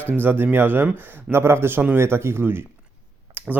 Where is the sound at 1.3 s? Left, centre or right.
Right.